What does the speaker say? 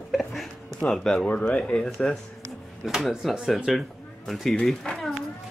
That's not a bad word, right? ASS? It's not censored on TV. No.